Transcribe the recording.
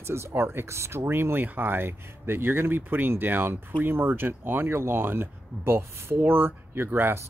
Chances are extremely high that you're going to be putting down preemergent on your lawn before your grass